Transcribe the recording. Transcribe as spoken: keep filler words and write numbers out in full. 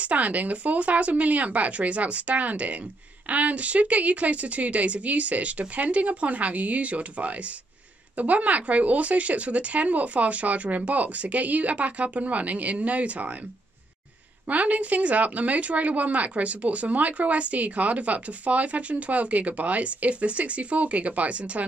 Standing, the four thousand milliamp battery is outstanding and should get you close to two days of usage depending upon how you use your device. The One Macro also ships with a ten watt fast charger in box to get you back up and running in no time. Rounding things up, the Motorola One Macro supports a micro S D card of up to five hundred twelve gigabytes if the sixty-four gigabytes internal